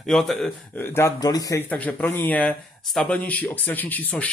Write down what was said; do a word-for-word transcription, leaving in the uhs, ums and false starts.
Jo, t- dát do lichejch, takže pro ní je stabilnější oxidační číslo.